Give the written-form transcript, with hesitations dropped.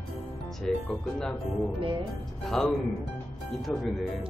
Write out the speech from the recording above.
제 거 끝나고 네. 이제 다음 인터뷰는.